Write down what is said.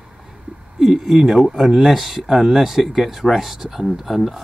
You know, unless it gets rest and